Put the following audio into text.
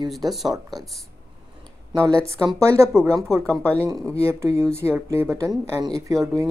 Use the shortcuts. Now let's compile the program. For compiling, we have to use here play button, and if you are doing